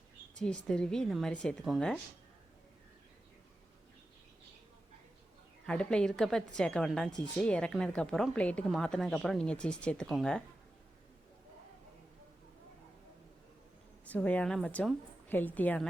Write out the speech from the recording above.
Cheese துருவி இந்த மாதிரி சேர்த்துக்கோங்க. அடுப்பில் இருக்கப்ப சேர்க்க வேண்டாம் சீஸு. இறக்குனதுக்கப்புறம் பிளேட்டுக்கு மாற்றினதுக்கப்புறம் நீங்கள் சீஸ் சேர்த்துக்கோங்க. சுவையான மற்றும் ஹெல்த்தியான.